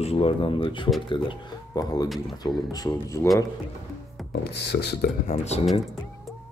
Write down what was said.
Soyuduculardan da kifayət qədər bahalı qiymət olur bu soyuducular. Alt hissəsi də həmçinin.